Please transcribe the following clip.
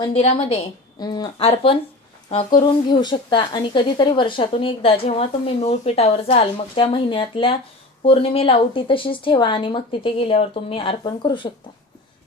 मंदिरामध्ये अर्पण करून घेऊ शकता. आणि कधीतरी वर्षातून एकदा जेव्हा तुम्ही मूळपीठावर जाल, मग त्या महिन्यातल्या पौर्णिमेला ओटी तशीच ठेवा आणि मग तिथे गेल्यावर तुम्ही अर्पण करू शकता.